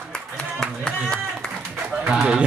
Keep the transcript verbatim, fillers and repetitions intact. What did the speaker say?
Cảm ơn mọi người rất nhiều. Và.